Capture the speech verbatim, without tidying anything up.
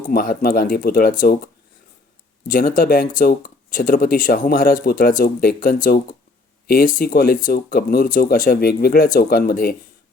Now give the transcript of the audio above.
महात्मा गांधी पुतळा चौक, जनता बँक चौक, छत्रपती शाहू महाराज पुतळा चौक, डेक्कन चौक, A S C college चौक, कबनूर चौक अशा वेगवेगळ्या चौकांमध्ये.